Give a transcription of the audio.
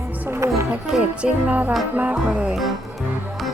สบู่ packaging น่ารักมากเลย